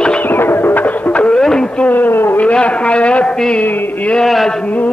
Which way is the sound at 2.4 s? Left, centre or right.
Left.